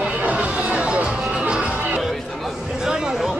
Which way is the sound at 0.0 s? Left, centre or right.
Centre.